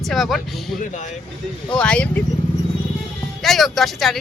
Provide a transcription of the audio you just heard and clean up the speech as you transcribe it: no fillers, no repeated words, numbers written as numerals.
বাবন। ও আইএমডিতে। যাই হোক, 10-এ 4।